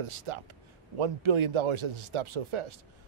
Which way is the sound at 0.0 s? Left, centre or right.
Right.